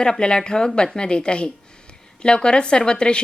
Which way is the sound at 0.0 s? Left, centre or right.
Left.